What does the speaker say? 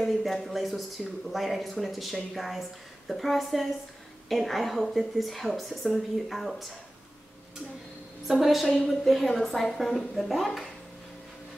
That the lace was too light. I just wanted to show you guys the process, and I hope that this helps some of you out. So I'm going to show you what the hair looks like from the back.